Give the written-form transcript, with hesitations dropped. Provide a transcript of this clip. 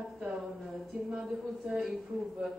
On teen motherhood, improve.